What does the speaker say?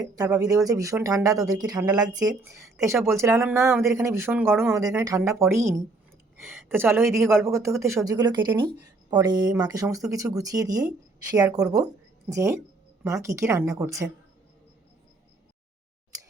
তারপর দিদি বলছে ভীষণ ঠান্ডা, তোদের কি ঠান্ডা লাগছে? তো এসব বলছিলাম, না আমাদের এখানে ভীষণ গরম, আমাদের এখানে ঠান্ডা পড়েই নি। তো চলো এদিকে গল্প করতে করতে সবজিগুলো কেটে নিই, পরে মাকে সমস্ত কিছু গুছিয়ে দিয়ে শেয়ার করব যে মা কী কী রান্না করছে।